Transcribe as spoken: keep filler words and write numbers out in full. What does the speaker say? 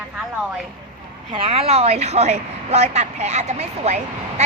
นะคะรอย แผลรอยรอยรอยตัดแผลอาจจะไม่สวยแต่